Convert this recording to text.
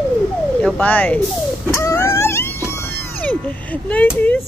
เดี๋ยวไป ในที่